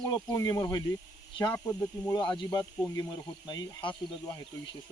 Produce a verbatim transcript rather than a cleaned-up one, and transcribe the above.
पोंगेमर व्हायली, ह्या पद्धतीमुळं अजिबात पोंगेमर होत नाही. हा सुद्धा जो आहे तो विषय.